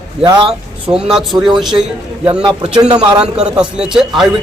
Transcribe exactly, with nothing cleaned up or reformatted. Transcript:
या सोमनाथ सूर्यवंशी यांना प्रचंड मारहाण करत असल्याचे आय.